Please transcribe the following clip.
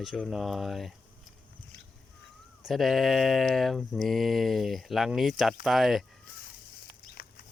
โชว์หน่อย แสดงนี่รังนี้จัดไป